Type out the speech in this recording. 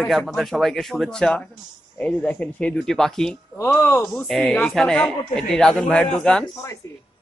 আপনাদের সবাইকে শুভেচ্ছা। এই যে দেখেন সেই দুটি পাখি। এইখানে এটি রাজন ভাইয়ের দোকান।